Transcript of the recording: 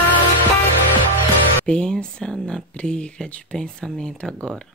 Pensa na briga de pensamento agora.